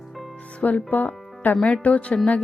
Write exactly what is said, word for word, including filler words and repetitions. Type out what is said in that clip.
ಸ್ವಲ್ಪ ಟೊಮೆಟೊ ಚೆನ್ನಾಗಿ.